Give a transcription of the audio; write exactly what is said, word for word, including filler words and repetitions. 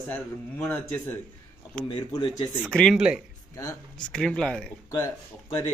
Sir రుమ్మన వచ్చేస్తుంది, అప్పుడు మెరుపులు వచ్చేస్తాయి. Screen play. ఆ, స్క్రీన్ ప్లే అది. ఒక్క ఒక్కదే.